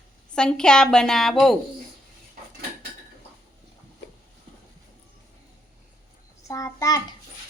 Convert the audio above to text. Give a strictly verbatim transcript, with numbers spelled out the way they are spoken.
સંખ્યા બનાવો. સાત આઠ.